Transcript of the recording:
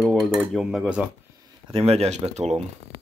Oldódjon meg az a... Hát én vegyesbe tolom.